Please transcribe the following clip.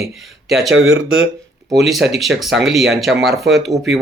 त्याच्याविरुद्ध पोलीस अधीक्षक सांगली यांच्यामार्फत.